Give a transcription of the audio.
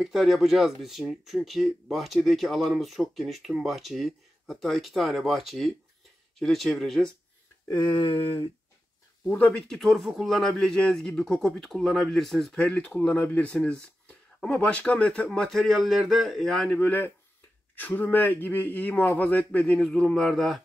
Miktar yapacağız biz şimdi. Çünkü bahçedeki alanımız çok geniş. Tüm bahçeyi, hatta iki tane bahçeyi şöyle çevireceğiz. Burada bitki torfu kullanabileceğiniz gibi kokopit kullanabilirsiniz, perlit kullanabilirsiniz. Ama başka materyallerde, yani böyle çürüme gibi iyi muhafaza etmediğiniz durumlarda.